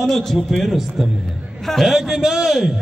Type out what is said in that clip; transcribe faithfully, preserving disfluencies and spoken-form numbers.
छुपे रुस्तम है, है कि नहीं?